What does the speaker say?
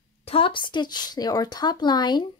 Top stitch or top line.